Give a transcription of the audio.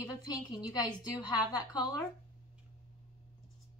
Pink, and you guys do have that color.